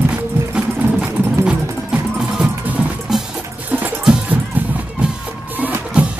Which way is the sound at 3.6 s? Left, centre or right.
Right.